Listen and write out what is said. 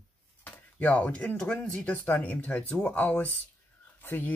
Ja, und innen drin sieht es dann eben halt so aus. Für